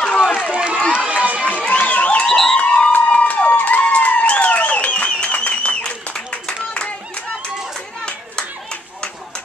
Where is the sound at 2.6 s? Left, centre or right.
Left.